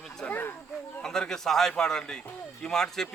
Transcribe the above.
అందరికీ సహాయపడండి. ఈ మాట చెప్పి.